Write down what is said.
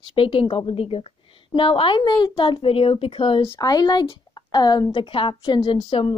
Speaking Gobbledegook. Now, I made that video because I liked the captions in some